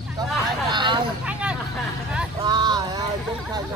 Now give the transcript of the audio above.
Trời ơi, chúng.